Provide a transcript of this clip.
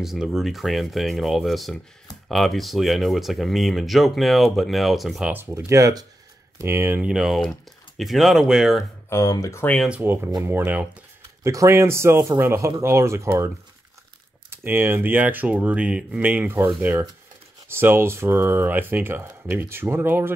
And the Rudy Kran thing and all this. And obviously, I know it's like a meme and joke now, but now it's impossible to get. And, you know, if you're not aware, the Krans, we'll open one more now. The Krans sell for around $100 a card. And the actual Rudy main card there sells for, I think, maybe $200 a